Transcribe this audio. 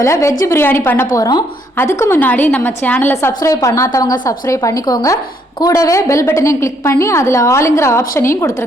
Veg biryani பண்ண போகிறோம். அதுக்கு முன்னாடி நம்ம சேனலை சப்ஸ்கிரைப் பண்ணாதவங்க சப்ஸ்கிரைப் பண்ணிக்கோங்க. கூடவே பெல் பட்டனையும் கிளிக் பண்ணி அதில் ஆளுங்கிற ஆப்ஷனையும் கொடுத்துருங்க.